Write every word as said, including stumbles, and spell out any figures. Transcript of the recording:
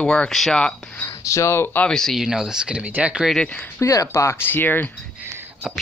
Workshop. So obviously you know this is gonna be decorated. We got a box here, a